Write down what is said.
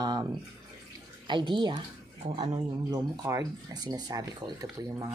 idea kung ano yung Lomo card na sinasabi ko. Ito po yung mga